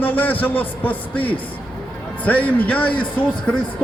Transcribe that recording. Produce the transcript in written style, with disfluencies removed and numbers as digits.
Належало спастись. Це ім'я Ісус Христос.